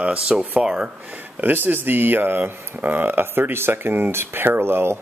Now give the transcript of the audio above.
So far. This is the a 30-second parallel.